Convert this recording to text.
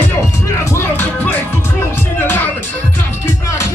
Yo, we have the place for crew, see the line. Cops get knocked.